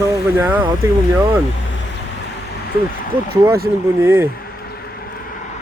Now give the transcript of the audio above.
그냥 어떻게 보면 좀 꽃 좋아하시는 분이.